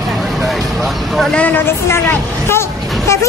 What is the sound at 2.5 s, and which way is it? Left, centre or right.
Vehicle, left.